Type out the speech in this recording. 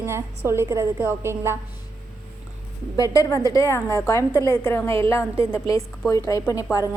சொல்லிக்கிறதுக்கு, ஓகேங்களா? பெட்டர் வந்துட்டு அங்கே கோயம்புத்தூரில் இருக்கிறவங்க எல்லாம் வந்துட்டு இந்த பிளேஸ்க்கு போய் ட்ரை பண்ணி பாருங்கள்.